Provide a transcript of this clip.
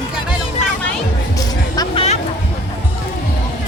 อยากได้รองเท้าไหม ปั๊บครับ